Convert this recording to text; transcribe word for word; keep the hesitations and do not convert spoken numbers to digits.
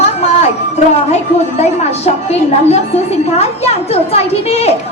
มากมาย รอให้คุณได้มาช้อปปิ้งและเลือกซื้อสินค้าอย่างจุใจที่นี่